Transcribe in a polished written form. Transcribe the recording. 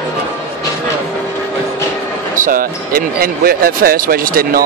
So at first we're just in